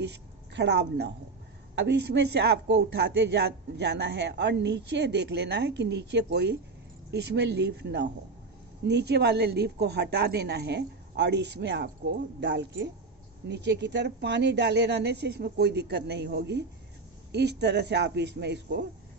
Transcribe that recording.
इस खराब ना हो। अब इसमें से आपको उठाते जाना है और नीचे देख लेना है कि नीचे कोई इसमें लीफ ना हो। नीचे वाले लीफ को हटा देना है और इसमें आपको डाल के नीचे की तरफ पानी डाले रहने से इसमें कोई दिक्कत नहीं होगी। इस तरह से आप इसमें इसको।